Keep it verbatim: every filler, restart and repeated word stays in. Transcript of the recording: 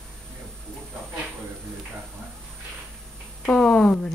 Mira, gusta poco lo que le trajo, ¿eh? Pobre.